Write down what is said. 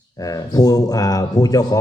ผู้เจ้าของ